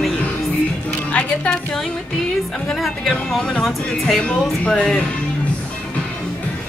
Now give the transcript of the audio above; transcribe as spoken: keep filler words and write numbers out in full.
Use. I get that feeling with these. I'm gonna have to get them home and onto the tables, but.